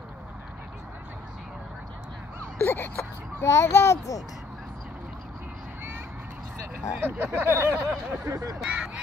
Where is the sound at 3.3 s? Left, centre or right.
Left.